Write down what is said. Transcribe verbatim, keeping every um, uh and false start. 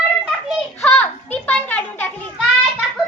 काढून टाकली? हो, ती पण काढून टाकली. काय?